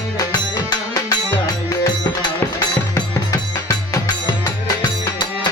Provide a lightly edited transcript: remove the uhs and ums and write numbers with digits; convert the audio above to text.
আর কান্দায়ো না।